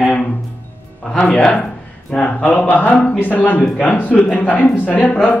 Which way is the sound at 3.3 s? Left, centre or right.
Left.